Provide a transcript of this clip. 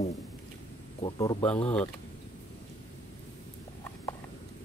Kotor banget.